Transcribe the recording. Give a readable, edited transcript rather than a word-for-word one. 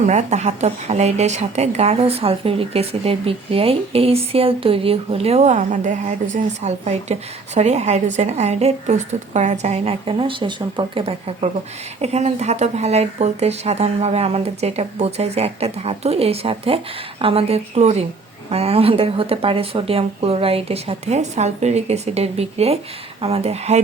আমরা ধাতব হ্যালাইডের সাথে গাঢ় সালফিউরিক অ্যাসিডের বিক্রিয়ায় HCl তৈরি হলেও আমাদের হাইড্রোজেন আয়োডাইড প্রস্তুত করা যায় না কেন সে সম্পর্কে ব্যাখ্যা করব। এখানে ধাতব হ্যালাইড বলতে সাধারণভাবে আমাদের যেটা বোঝায় যে একটা ধাতু এর সাথে আমাদের ক্লোরিন, মানে আমাদের হতে পারে সোডিয়াম ক্লোরাইডের সাথে সালফিউরিক অ্যাসিডের বিক্রিয়ায় আমাদের।